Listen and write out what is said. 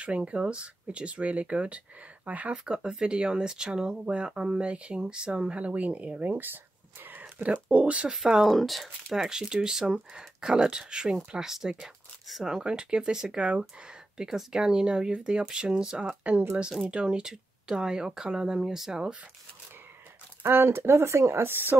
Shrinkles, which is really good. I have got a video on this channel where I'm making some Halloween earrings, but I also found they actually do some coloured shrink plastic. So I'm going to give this a go because again, you know, the options are endless and you don't need to dye or colour them yourself. And another thing I saw